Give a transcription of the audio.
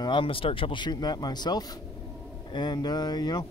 I'm gonna start troubleshooting that myself, and you know,